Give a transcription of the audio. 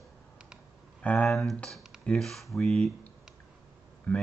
And if we